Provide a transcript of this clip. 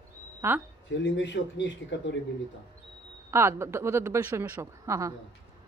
А? Целый мешок книжки, которые были там. А, вот этот большой мешок. Ага. Да.